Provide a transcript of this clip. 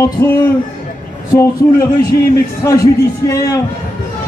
D'entre eux sont sous le régime extrajudiciaire.